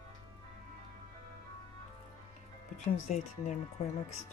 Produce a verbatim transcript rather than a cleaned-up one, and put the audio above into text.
Bütün zeytinlerimi koymak istiyorum.